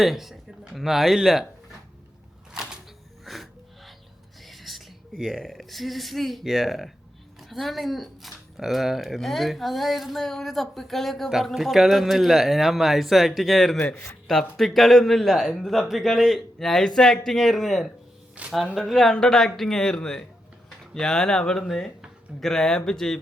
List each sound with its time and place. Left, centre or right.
0.0 s speech: centre
2.5 s a sound: centre
3.2 s music: centre
4.4 s a woman's voice: centre
18.4 s speech: centre
18.8 s speech: centre